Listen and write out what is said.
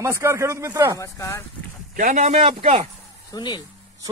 નમસ્કાર ખેડૂત મિત્ર. નમસ્કાર. क्या नाम है आपका? સુनील.